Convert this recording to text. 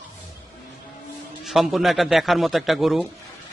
সম্পূর্ণ একটা দেখার মতো একটা গরু।